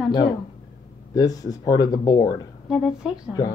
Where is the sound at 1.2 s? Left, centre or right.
Centre.